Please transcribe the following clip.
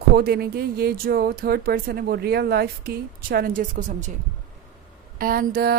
खो देने के ये जो थर्ड पर्सन है वो रियल लाइफ की चैलेंजेस को समझे। And